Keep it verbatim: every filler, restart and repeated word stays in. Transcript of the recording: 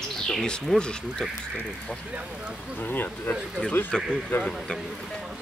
Не сможешь, ну так, постарайся. Ну нет, ты, ты Я же слышишь, такой, как там это.